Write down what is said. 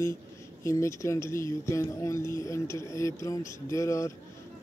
Image. Currently you can only enter a prompts. There are